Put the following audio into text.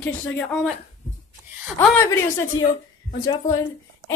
So I get all my videos sent to you once they're uploaded.